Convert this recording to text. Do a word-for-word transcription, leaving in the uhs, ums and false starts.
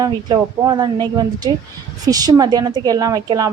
வீட்டில் வைப்போம். அதான் இன்றைக்கி வந்துட்டு ஃபிஷ்ஷு மத்தியானத்துக்கு எல்லாம் வைக்கலாம்.